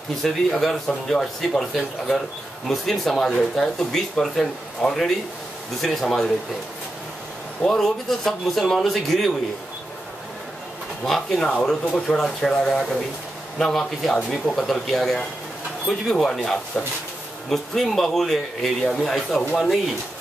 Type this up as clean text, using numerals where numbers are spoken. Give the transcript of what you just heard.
फीसदी अगर समझो 80% अगर मुस्लिम समाज रहता है तो 20% ऑलरेडी दूसरे समाज रहते हैं और वो भी तो सब मुसलमानों से घिरे हुए हैं। वहाँ की ना औरतों को छेड़ा गया कभी, ना वहाँ किसी आदमी को कत्ल किया गया, कुछ भी हुआ नहीं आज तक। मुस्लिम बहुल एरिया में ऐसा हुआ नहीं।